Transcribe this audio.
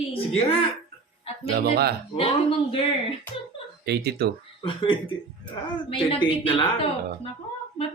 Sige nga. At may Laban ka. Dami mong girl. 82. Ah, May 28 na lang. nagtitiktok. Nako,